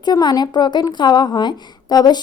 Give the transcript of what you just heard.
মানের প্রোটিন খাওয়া হয়, তবে।